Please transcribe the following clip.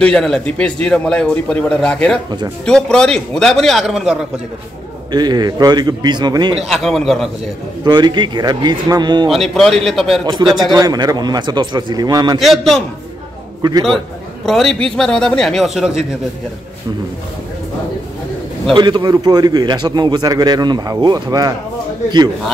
दुईजनालाई दिपेशजी र मलाई वरिपरिबाट राखेर त्यो प्रहरी हुँदा पनि आक्रमण गर्न खोजेको थियो। ए प्रहरीको बिचमा पनि आक्रमण गर्न खोजेको थियो। प्रहरीकै घेरा बिचमा म अनि प्रहरीले तपाईँहरू असुरक्षित रहेँ भनेर भन्नुभएको छ दशरथजीले। उहाँ मान्छे एकदम कुटपिट भयो। प्रहरी बिचमा रहँदा पनि हामी असुरक्षित थियौँ त्यतिखेर। अहिले तपाईँहरू प्रहरीको हिरासतमा उपचार गरिरहनु भएको हो अथवा के हो?